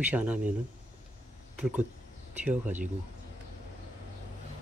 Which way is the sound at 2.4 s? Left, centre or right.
Centre.